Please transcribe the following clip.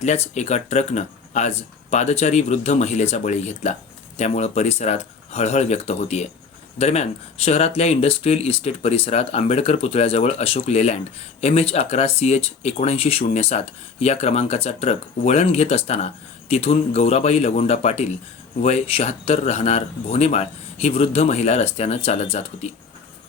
त्यातल्याच एका ट्रकनं आज पादचारी वृद्ध महिलेचा बळी घेतला. त्यामुळं परिसरात हळहळ व्यक्त होतीये. दरम्यान शहरातल्या इंडस्ट्रियल इस्टेट परिसरात आंबेडकर पुतळ्याजवळ अशोक लेलँड MH 11 CH 7907 या क्रमांकाचा ट्रक वळण घेत असताना तिथून गौराबाई लगोंडा पाटील, वय 76, राहणार भोनेमाळ ही वृद्ध महिला रस्त्यानं चालत जात होती.